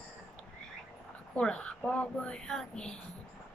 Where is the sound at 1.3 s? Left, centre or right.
Centre.